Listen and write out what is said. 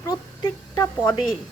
প্রত্যেকটা পদে।